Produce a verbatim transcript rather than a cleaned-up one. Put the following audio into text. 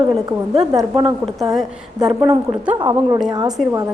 வந்து தர்ப்பணம் கொடுத்தா தர்ப்பணம் கொடுத்து அவங்களுடைய ஆசீர்வாதம்.